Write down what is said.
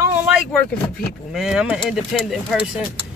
I don't like working for people, man. I'm an independent person.